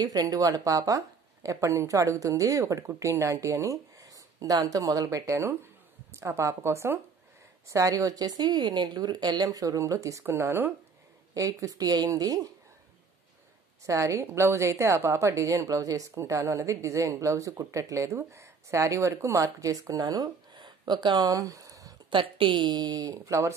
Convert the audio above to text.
Friend వాళ్ళ పాప ఎప్పటి నుంచో అడుగుతుంది ఒకటి కుట్టిండి ఆంటీ అని, దాంతో మొదలుపెట్టాను ఆ పాప కోసం. శారీ వచ్చేసి నెల్లూరు ఎల్ఎం షోరూంలో తీసుకున్నాను. 850 అయింది శారీ. బ్లౌజ్ అయితే ఆ పాప డిజైన్ బ్లౌజ్ వేసుకుంటాను అన్నది, డిజైన్ బ్లౌజ్ కుట్టట్లేదు. శారీ వరకు మార్క్ చేసుకున్నాను. ఒక 30 ఫ్లవర్స్.